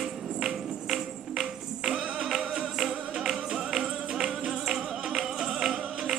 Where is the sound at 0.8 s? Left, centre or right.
Centre.